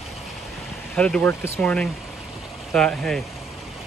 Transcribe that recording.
Headed to work this morning. Thought, hey,